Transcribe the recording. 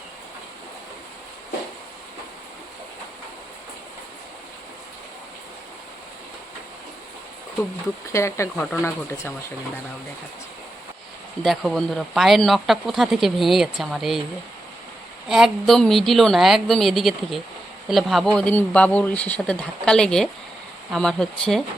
খুব দুঃখের একটা ঘটনা ঘটেছে আমার সঙ্গে, দাঁড়াও দেখাচ্ছি। দেখো বন্ধুরা, পায়ের নখটা কোথা থেকে ভেঙে গেছে আমার, এই যে একদম মিডিলও না, একদম এদিকে থেকে। তাহলে ভাবো, ওদিন বাবুর ইসের সাথে ধাক্কা লেগে আমার হচ্ছে।